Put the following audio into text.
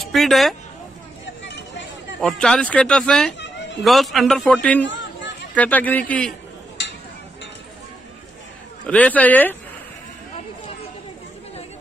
Speed है और 4 skaters हैं। Girls under 14 category की रेस है ये।